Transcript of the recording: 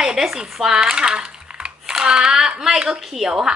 อยากได้สีฟ้าค่ะ ฟ้าไม่ก็เขียวค่ะ